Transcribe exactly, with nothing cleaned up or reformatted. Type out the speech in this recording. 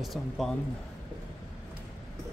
Und Bahn.